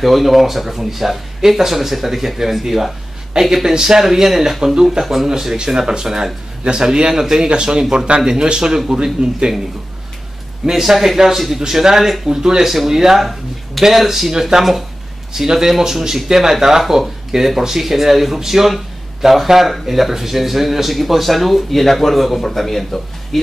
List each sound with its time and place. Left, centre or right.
0.0 s speech: centre
7.4 s speech: right
10.6 s speech: centre
11.6 s speech: centre
12.6 s speech: centre
13.2 s speech: centre
14.5 s speech: centre
16.8 s speech: centre